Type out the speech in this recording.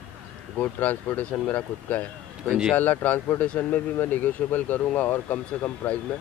गोट transportation मेरा खुद का है, तो इंशाल्लाह ट्रांसपोर्टेशन में भी मैं निगोशिएबल करूँगा और कम से कम प्राइस में।